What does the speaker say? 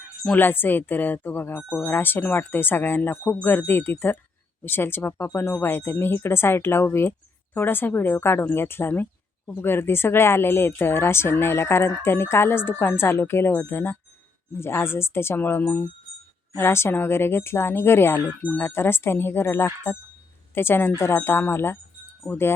मुलाचं आहे. तर तो बघा राशन वाटतोय सगळ्यांना. खूप गर्दी आहे तिथं. विशालचे पप्पा पण उभा आहे, तर मी इकडं साईडला उभी आहे. थोडासा व्हिडिओ काढून घेतला मी. खूप गर्दी, सगळे आलेले आहेत राशन न्यायला, कारण त्यांनी कालच दुकान चालू केलं होतं ना, म्हणजे आजच. त्याच्यामुळं मग राशन वगैरे घेतलं आणि घरी आलो. मग आता रस्त्याने हे घरं लागतात. त्याच्यानंतर आता आम्हाला उद्या.